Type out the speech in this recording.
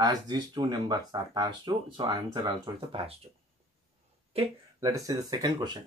As these two numbers are positive, so answer also is a positive. Okay, let us see the second question.